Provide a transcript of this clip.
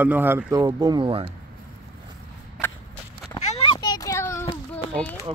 Know how to throw a boomerang. I like to throw a boomerang.